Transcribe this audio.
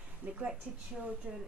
Neglected children.